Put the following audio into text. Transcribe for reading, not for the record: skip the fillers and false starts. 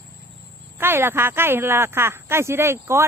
ใกล้ละค่ะ ใกล้ละค่ะ ใกล้สิได้เกาะ